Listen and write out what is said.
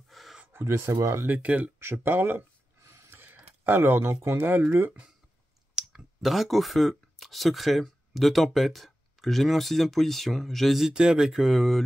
Vous devez savoir lesquels je parle. Alors, donc on a le Dracaufeu secret de Tempête, que j'ai mis en 6ème position. J'ai hésité avec